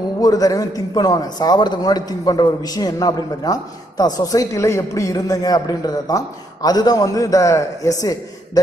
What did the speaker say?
ஒவ்வொரு தடவையும் திங்க் பண்ணுவாங்க. சாவறதுக்கு முன்னாடி திங்க் பண்ணுற ஒரு விஷயம் என்ன அப்படின்னு பார்த்தீங்கன்னா, தான் சொசைட்டியில் எப்படி இருந்தங்க அப்படின்றத தான். அதுதான் வந்து த எஸ்ஏ. த.